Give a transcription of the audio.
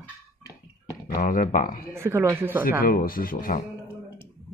然后再把四颗螺丝锁上。四颗螺丝锁上。